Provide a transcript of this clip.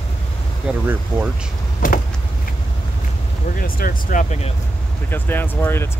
Got a rear porch. We're gonna start strapping it because Dan's worried it's